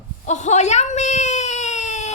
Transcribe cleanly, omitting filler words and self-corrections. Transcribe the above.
โอ้โห yummy.